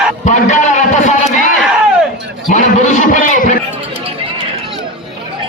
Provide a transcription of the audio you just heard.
పగ్గాల రథసారథి మన బురుసుపల్లి.